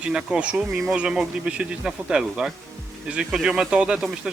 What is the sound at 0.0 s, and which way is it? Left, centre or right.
Speech, centre.